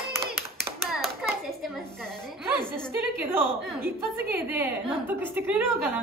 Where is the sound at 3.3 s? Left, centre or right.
Centre.